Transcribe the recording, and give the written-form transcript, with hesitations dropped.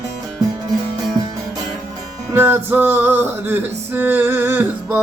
Ne talihsiz.